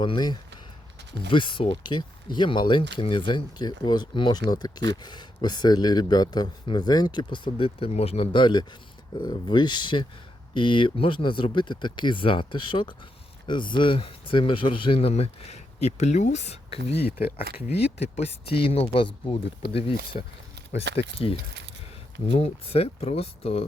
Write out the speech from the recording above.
Вони високі, є маленькі, низенькі, можна такі веселі ребята низенькі посадити, можна далі вищі. І можна зробити такий затишок з цими жоржинами. І плюс квіти. А квіти постійно у вас будуть. Подивіться, ось такі. Ну, це просто.